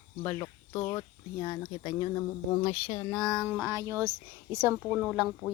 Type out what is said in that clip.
Baluktot. Ayan, nakita nyo, namubunga siya ng maayos. Isang puno lang po.